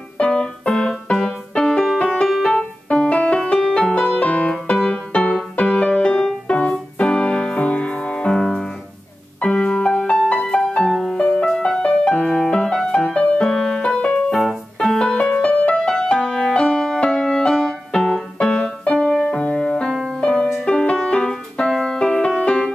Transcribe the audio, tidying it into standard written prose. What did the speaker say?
(no speech)